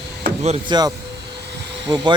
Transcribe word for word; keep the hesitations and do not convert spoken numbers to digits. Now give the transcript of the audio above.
Дверцят. Ви бачите.